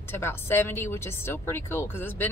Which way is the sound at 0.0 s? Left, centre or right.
Centre.